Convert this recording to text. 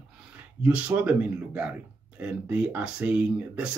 You saw them in Lugari, and they are saying the